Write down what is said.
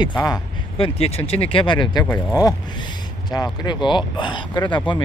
그건 뒤에 천천히 개발해도 되고요. 자, 그리고 그러다 보면.